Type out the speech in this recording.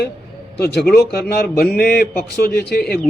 તો ઝઘડો કરનાર બંને પક્ષો જે છે એ.